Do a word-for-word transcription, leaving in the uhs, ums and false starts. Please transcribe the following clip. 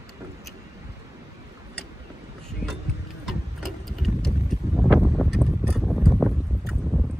Fishing.